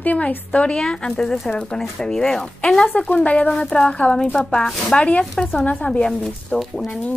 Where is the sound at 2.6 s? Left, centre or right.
Left.